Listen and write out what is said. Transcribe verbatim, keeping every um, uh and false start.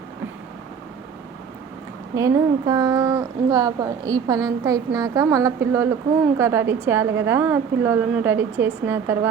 నేను ఇంకా ఇంకా ఈ పని అంతా అయిపోయినాక మళ్ళీ పిల్లలకు ఇంకా రెడీ చేయాలి కదా. పిల్లలను రెడీ చేసిన తర్వాత.